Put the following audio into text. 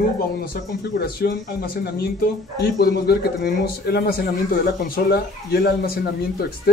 Vámonos a configuración, almacenamiento, y podemos ver que tenemos el almacenamiento de la consola y el almacenamiento externo.